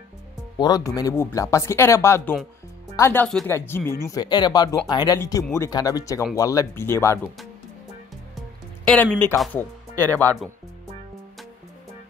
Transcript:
O yɔrɔ domaine b'o bila, parce que e yɛrɛ b'a dɔn, hali n'a sɔrɔ e tɛ ka ji min ɲun fɛ, e yɛrɛ b'a dɔn en réalité mun de kanda bɛ cɛ kan. Walahi bilahi, e b'a dɔn. E yɛrɛ min bɛ k'a fɔ, e yɛrɛ b'a dɔn.